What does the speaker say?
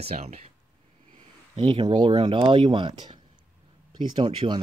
Sound. And you can roll around all you want. Please don't chew on